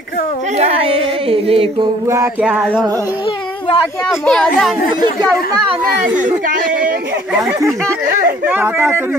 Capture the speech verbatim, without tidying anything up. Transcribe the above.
Gĩkũgua kĩaro gwa kĩa mwathani kĩauma Amerika. Auntie, tata.